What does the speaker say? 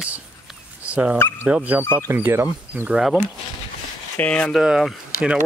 So they'll jump up and get them and grab them. And you know,